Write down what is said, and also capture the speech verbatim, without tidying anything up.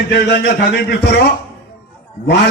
విధంగా చదివిస్తారో వాళ్ళ.